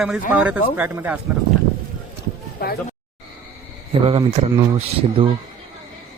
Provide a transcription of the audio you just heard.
मध्येच पावर येतं, स्प्राईटमध्ये असणारच ना. हे बघा मित्रांनो, सिद्धू.